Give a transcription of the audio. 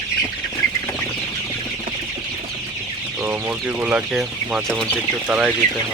তো মুরগিগুলাকে মাঝে মধ্যে একটু তাড়াই দিতে হয়।